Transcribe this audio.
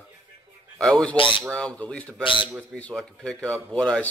I always walk around with at least a bag with me so I can pick up what I